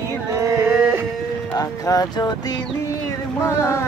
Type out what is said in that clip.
आँखा যদি নির্মাণ।